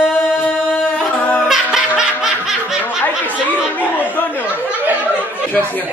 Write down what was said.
No, hay que seguir un mismo tono. Yo hacía.